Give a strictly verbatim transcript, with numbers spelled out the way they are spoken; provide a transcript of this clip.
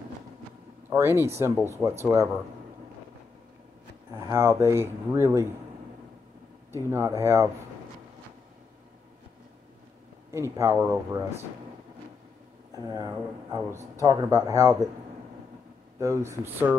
or any symbols whatsoever, how they really do not have any power over us. Uh, I was talking about how that those who serve